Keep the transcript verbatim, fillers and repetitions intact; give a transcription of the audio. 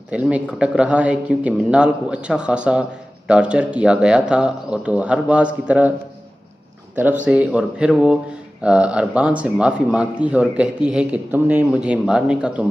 दिल में खटक रहा है क्योंकि मिन्नाल को अच्छा खासा टॉर्चर किया गया था और तो हर बाज़ की तरह तरफ से। और फिर वो अरबान से माफ़ी मांगती है और कहती है कि तुमने मुझे मारने का तो।